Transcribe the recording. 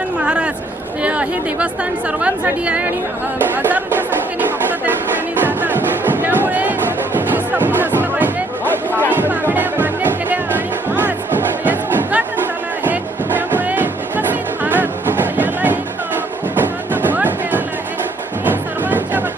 महाराज हे देवस्थान सर्वांसाठी आहे आणि हजारोच्या संख्येने भक्त त्या ठिकाणी जातात. त्यामुळे तिथे स्थगित असलं पाहिजे. दोन्ही मागण्या मान्य केल्या आणि आज याचं उद्घाटन झालं आहे. त्यामुळे विकसित भारत याला एक खूप छान बळ मिळालं आहे. मी सर्वांच्या.